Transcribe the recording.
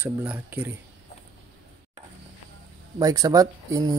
Sebelah kiri. Baik sahabat, ini.